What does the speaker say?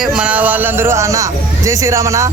మన వాళ్ళందరూ అన్న జై శ్రీరామన్న.